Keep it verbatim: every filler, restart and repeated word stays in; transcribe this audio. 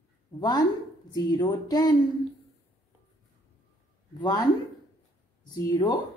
one zero ten. one zero.